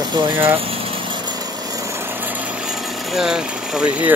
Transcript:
Filling up. And then over here.